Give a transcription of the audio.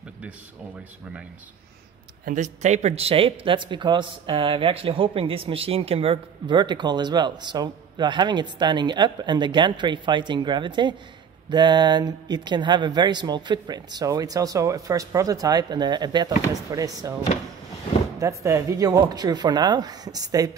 But this always remains. And this tapered shape, that's because we're actually hoping this machine can work vertical as well. So we are having it standing up and the gantry fighting gravity, then it can have a very small footprint. So it's also a first prototype and a beta test for this. So that's the video walkthrough for now. Stay